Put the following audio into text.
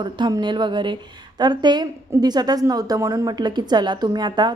Thumbnail वगैरे, तर ते दिसतच नव्हतं. म्हणून म्हटलं की चला तुम्ही आता.